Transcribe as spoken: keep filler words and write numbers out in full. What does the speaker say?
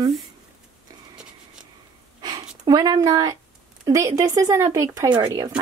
When I'm not, th this isn't a big priority of mine.